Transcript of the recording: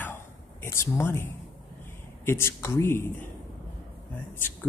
It's money. It's greed. Right? It's greed.